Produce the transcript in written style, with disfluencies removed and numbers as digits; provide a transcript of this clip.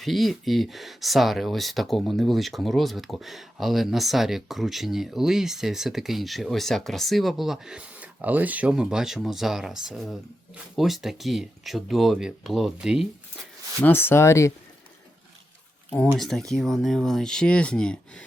І Сари ось в такому невеличкому розвитку, але на Сарі кручені листя і все таке інше. Ось ця красива була. Але що ми бачимо зараз? Ось такі чудові плоди на Сарі. Ось такі вони величезні.